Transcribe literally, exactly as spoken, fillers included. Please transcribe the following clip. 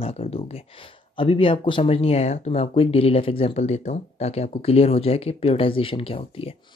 कर दोगे। अभी भी आपको समझ नहीं आया तो मैं आपको एक daily life example देता हूँ ताकि आपको क्लियर हो जाए कि प्रायोरिटाइजेशन क्या होती है।